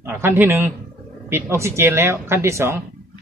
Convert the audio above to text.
ขั้นที่หนึ่งปิดออกซิเจนแล้วขั้นที่สอง